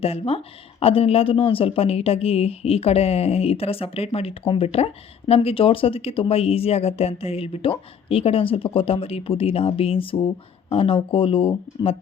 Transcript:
ಅಲ್ವಾ, ಅದನ್ನೆಲ್ಲದನ್ನು ಒಂದು ಸ್ವಲ್ಪ ನೀಟಾಗಿ ಈ ಕಡೆ ಈ ಥರ ಸಪ್ರೇಟ್ ಮಾಡಿ ಇಟ್ಕೊಂಡ್ಬಿಟ್ರೆ ನಮಗೆ ಜೋಡಿಸೋದಕ್ಕೆ ತುಂಬ ಈಸಿ ಆಗುತ್ತೆ ಅಂತ ಹೇಳ್ಬಿಟ್ಟು ಈ ಕಡೆ ಒಂದು ಸ್ವಲ್ಪ ಕೊತ್ತಂಬರಿ, ಪುದೀನ, ಬೀನ್ಸು, ನೌಕೋಲು ಮತ್ತು.